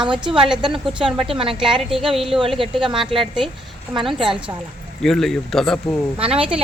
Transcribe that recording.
వచ్చి వాళ్ళిద్దరిని కూర్చొని బట్టి మనం క్లారిటీగా వీళ్ళు వాళ్ళు గట్టిగా మాట్లాడితే మనం తేల్చాలి. వీళ్ళు దాదాపు మనమైతే.